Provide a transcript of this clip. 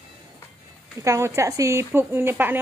Kang Ojak sibuk nyepakne.